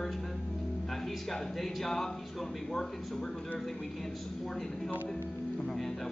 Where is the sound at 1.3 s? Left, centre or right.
Centre.